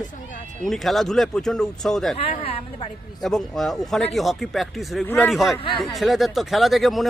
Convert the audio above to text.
উনি খেলাধুলায় প্রচণ্ড উৎসাহ দেন। হ্যাঁ, আমাদের বাড়ি পুলিশ। এবং ওখানে কি হকি প্র্যাকটিস রেগুলারই হয়? ছেলেদের তো খেলা দেখে মনে